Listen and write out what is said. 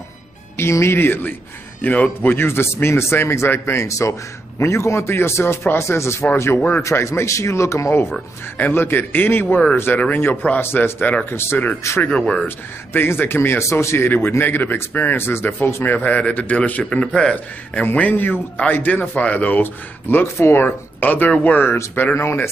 Immediately. You know, will use this mean the same exact thing. So when you're going through your sales process, as far as your word tracks, make sure you look them over and look at any words that are in your process that are considered trigger words, things that can be associated with negative experiences that folks may have had at the dealership in the past. And when you identify those, look for other words, better known as